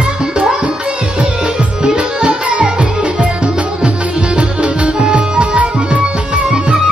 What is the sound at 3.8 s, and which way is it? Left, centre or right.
Music, right.